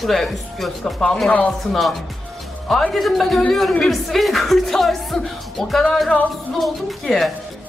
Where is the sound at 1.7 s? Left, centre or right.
Centre.